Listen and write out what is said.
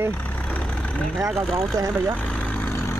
नया गाँव से हैं भैया।